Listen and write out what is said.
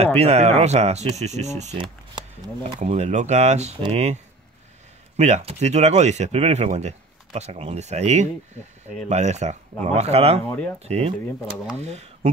Espina de la rosa. Sí. Las comunes locas, sí. Mira, Tritura Códices, primero y frecuente. Pasa común dice ahí. Vale, está. Una máscara. Memoria, sí. Bien para Commander. Un